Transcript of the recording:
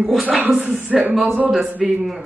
Groß aus, das ist ja immer so, deswegen.